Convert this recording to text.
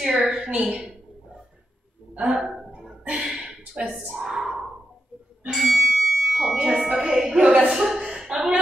Your knee. Up. Twist. Twist. Okay, yoga.